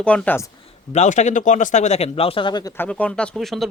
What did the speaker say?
Contrast ব্লাউজটা কিন্তু contrast থাকবে, দেখেন ব্লাউজটা থাকবে কন্ট্রাস্ট, খুবই সুন্দর।